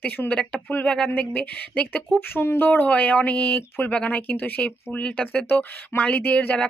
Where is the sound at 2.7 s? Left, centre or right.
Left.